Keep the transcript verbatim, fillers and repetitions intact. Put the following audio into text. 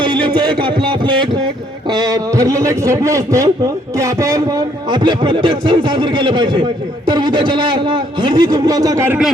महिलेचं एक आपलं आपलं एक अं, ठरलेलं एक स्वप्न असतं की आपण आपले प्रत्येक सण साजरे केले पाहिजे. तर उद्याच्याला हळदी कुंकवाचा कार्यक्रम.